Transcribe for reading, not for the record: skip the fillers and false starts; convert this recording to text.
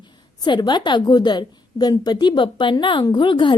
सर्वात अगोदर गणपती बाप्पांना अंघोळ घाल.